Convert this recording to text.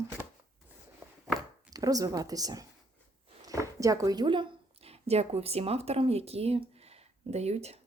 Розвиватися. Дякую, Юля. Дякую всім авторам, які дають.